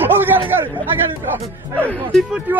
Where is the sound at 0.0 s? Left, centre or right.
Right.